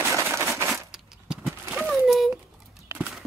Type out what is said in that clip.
Come on then.